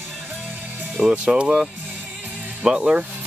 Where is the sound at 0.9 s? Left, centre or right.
Centre.